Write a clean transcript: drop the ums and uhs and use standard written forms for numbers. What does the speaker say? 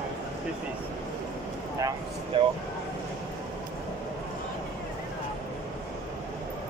Precis. Ja.